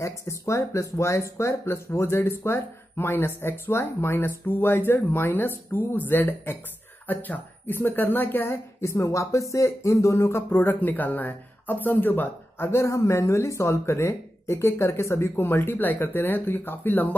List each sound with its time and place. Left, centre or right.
0.0 s speech: left